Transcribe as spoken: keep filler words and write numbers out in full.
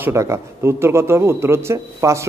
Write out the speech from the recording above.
টাকা। তো উত্তর কত হবে? উত্তর হচ্ছে পাঁচশো।